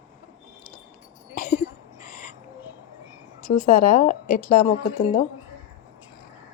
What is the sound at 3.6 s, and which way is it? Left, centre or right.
Speech, left.